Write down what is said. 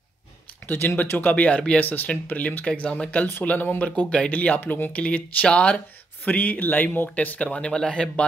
तो जिन बच्चों का भी RBI assistant prelims का एग्जाम है, कल 16 नवंबर को गाइडली आप लोगों के लिए 4 free live mock test करवाने वाला है।